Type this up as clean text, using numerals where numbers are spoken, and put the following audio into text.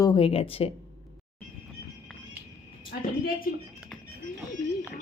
হয়ে গেছে। আচ্ছা, আমি দেখছি।